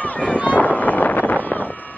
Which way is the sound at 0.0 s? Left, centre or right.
Left.